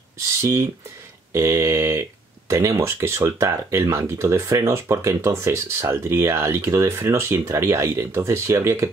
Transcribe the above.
Si tenemos que soltar el manguito de frenos, porque entonces saldría líquido de frenos y entraría aire. Entonces sí habría que